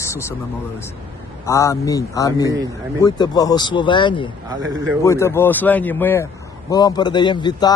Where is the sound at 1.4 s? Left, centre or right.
Centre.